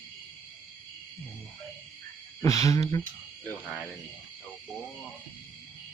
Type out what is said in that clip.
เริ่มหายแล้วนี่ โอ้โห